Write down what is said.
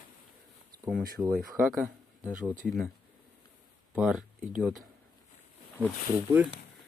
С помощью лайфхака, даже вот видно, пар идет от трубы.